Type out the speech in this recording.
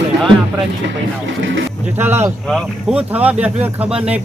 હવે આપણા જઈએ ભાઈ ના. જેઠાલાલ, હું થવા બેઠું એ ખબર નહીં.